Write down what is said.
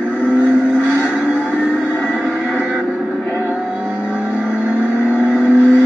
(no speech)